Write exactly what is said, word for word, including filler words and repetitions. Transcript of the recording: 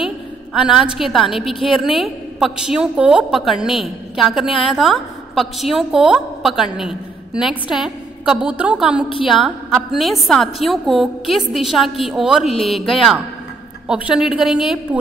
अनाज के दाने बिखेरने, पक्षियों को पकड़ने। क्या करने आया था? पक्षियों को पकड़ने। नेक्स्ट है, कबूतरों का मुखिया अपने साथियों को किस दिशा की ओर ले गया? ऑप्शन रीड करेंगे।